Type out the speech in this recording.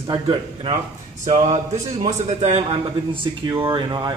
Not good, you know? So this is most of the time I'm a bit insecure, you know, I